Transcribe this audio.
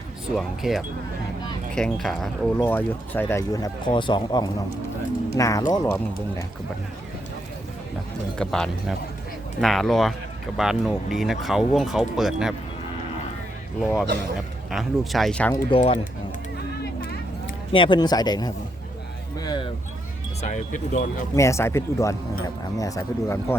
สวงแคบ แข้งขาโอรออยู่ใส่ได้อยู่นะครับคอสองอ่องน้อง หน้ารอหลอมึงเบิ่งนะกระบาล นะเบิ่งกระบาลนะครับ หน้ารอกระบาลโหนกดีนะเขาวงเขาเปิดนะครับ รอไปหน่อยครับอ่ะลูกชายช้างอุดร แม่เพิ่นสายใดนะครับ แม่สายเพชรอุดรครับ แม่สายเพชรอุดรนะครับแม่สายเพชรอุดรพ่อ